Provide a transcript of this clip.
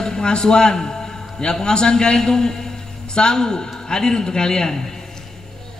Pengasuhan. Ya, pengasuhan kalian tuh selalu hadir untuk kalian.